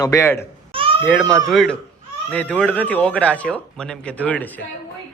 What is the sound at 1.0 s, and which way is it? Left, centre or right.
Speech, centre.